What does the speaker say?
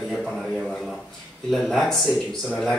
ஏப்பம் நிறைய வரலாம். இல்லை லாக்ஸேட்டிவ், சில.